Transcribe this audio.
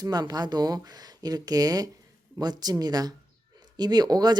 봐도 이렇게 멋집니다. 잎이 오가져.